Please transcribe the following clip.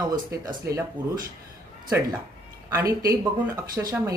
अवस्थेत असलेला पुरुष चढला आणि ते बघून अक्षरशः.